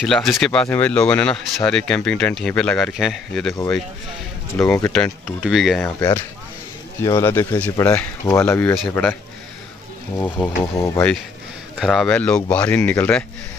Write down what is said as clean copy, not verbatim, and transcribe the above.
जिसके पास में भाई लोगों ने ना सारे कैंपिंग टेंट यहीं पे लगा रखे हैं। ये देखो भाई लोगों के टेंट टूट भी गए हैं यहाँ पे यार। ये वाला देखो ऐसे पड़ा है, वो वाला भी वैसे पड़ा है। ओ हो भाई ख़राब है, लोग बाहर ही निकल रहे हैं।